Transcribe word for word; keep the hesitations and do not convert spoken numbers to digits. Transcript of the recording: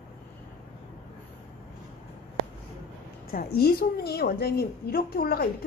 자, 이 소문이 원장님 이렇게 올라가 이렇게.